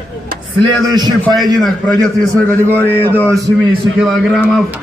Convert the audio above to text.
Следующий поединок пройдет в весовой категории до 70 килограммов.